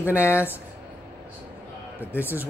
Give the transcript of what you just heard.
Even ask, but this is